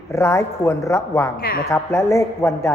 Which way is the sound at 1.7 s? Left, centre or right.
Centre.